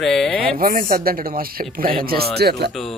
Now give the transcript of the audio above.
Performance వద్దంటాడు master ఎప్పుడైనా, just అట్లా.